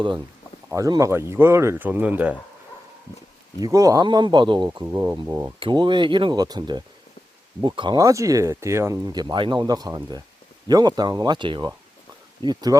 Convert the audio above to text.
아줌마가 이거를 줬는데 이거 앞만 봐도 그거 뭐 교회 이런 거 같은데 뭐 강아지에 대한 게 많이 나온다 하는데 영업당한 거 맞지 이거? 이 들어가.